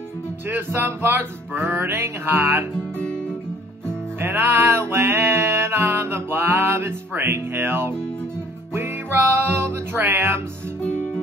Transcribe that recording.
To some parts it's burning hot. And I went on the blob at Spring Hill. We rode the trams.